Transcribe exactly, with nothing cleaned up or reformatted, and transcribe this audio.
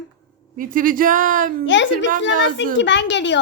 Bitireceğim. Yarısı Bitirmem lazım. bitiremezsin Ki ben geliyorum.